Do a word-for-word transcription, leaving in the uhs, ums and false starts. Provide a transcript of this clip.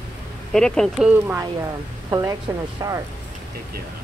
It'll conclude my uh, collection of sharks. Take care.